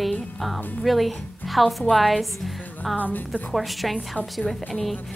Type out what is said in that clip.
Really health-wise, the core strength helps you with any